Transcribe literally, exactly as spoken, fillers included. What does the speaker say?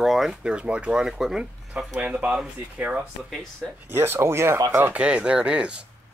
Drawing. There's my drawing equipment. Tucked away on the bottom is the Ikaros slipcase set. Yes. Oh yeah. Box set. Okay, there it is.